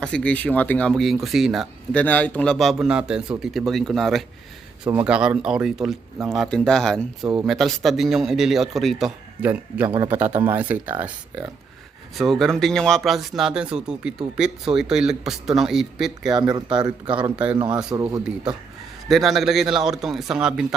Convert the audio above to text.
Kasi guys yung ating magiging kusina. And then itong lababo natin, so titibagin ko na rin. So magkakaroon ako rito ng tindahan. So metal stud din yung ili-layout ko rito. Diyan ko na patatamaan sa itaas. Ayan. So ganun din yung process natin. So 2 feet 2 feet. So ito ay lagpas to ng 8 feet. Kaya meron tayo rito, kakaroon tayo ng suruho dito. Then naglagay na lang ako rito ng isang bintana.